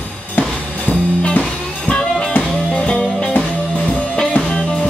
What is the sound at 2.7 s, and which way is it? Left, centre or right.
Music, centre.